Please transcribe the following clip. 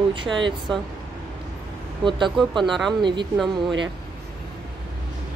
Получается вот такой панорамный вид на море.